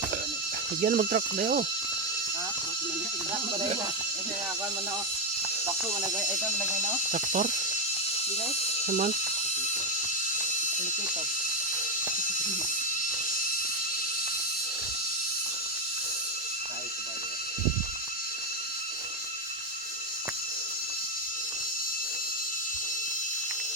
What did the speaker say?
Lagyan mag-truck dayo. Ha? Truck ba dahil na? Eh, kuan man na oh. Bako man nagay, ay kan man nagay na oh. Traktor. Di na eh. Naman. Alligator. Ay, kabayo.